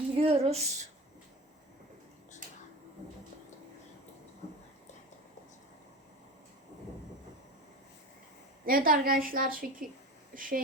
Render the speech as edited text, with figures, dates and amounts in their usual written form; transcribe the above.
Giriyoruz. Evet arkadaşlar, şey.